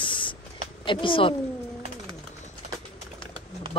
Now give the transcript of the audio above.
Episode.